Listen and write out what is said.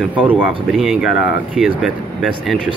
And photo ops, but he ain't got our kids' best interest.